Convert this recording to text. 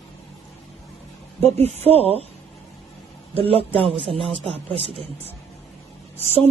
But before the lockdown was announced by our president, some